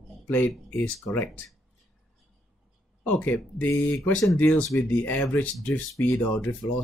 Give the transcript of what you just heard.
Plate is correct. Okay, the question deals with the average drift speed or drift velocity.